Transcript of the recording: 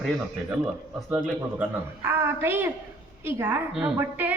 ಏನು ಅರ್ಥ ಇದೆ ಅಲ್ವಾ? ಹೊಸದಾಗ್ಲೇ ಕೊಡ್ಬೇಕು ಅನ್ನ. ಆ ಟೈ ಈಗ ನಾವು ಬಟ್ಟೆ.